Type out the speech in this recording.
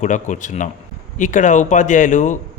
కూడా కూర్చున్నాం. ఇక్కడ ఉపాధ్యాయులు.